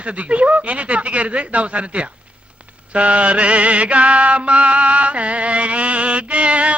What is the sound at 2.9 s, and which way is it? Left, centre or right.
Mantra, right.